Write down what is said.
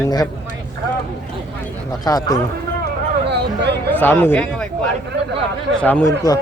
นะครับ ราคาตึง30,000 30,000กว่า